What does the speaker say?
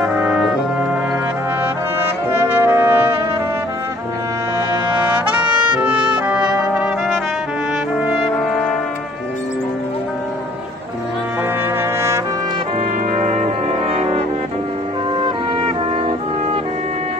(no speech)